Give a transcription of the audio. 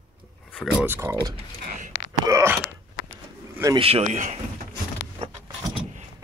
I forgot what it's called. Ugh. Let me show you.